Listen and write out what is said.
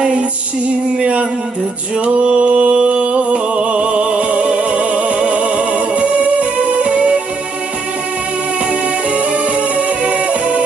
一起酿的酒。